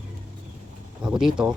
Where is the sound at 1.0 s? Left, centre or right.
Centre.